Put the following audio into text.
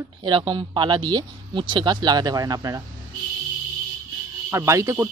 এরকম পালা দিয়ে উচ্ছে গাছ লাগাতে পারেন আপনারা। আর বাড়িতে করতে।